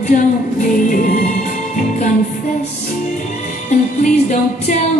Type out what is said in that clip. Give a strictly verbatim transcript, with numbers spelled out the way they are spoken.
Don't, dear, confess, and please don't tell.